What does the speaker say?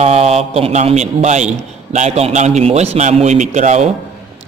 កុងដង់មាន3 ដែលកុងដង់ទី1ស្មើ1មីក្រូ។